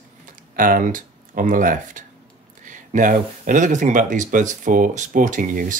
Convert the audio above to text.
and on the left. Now, another good thing about these buds for sporting use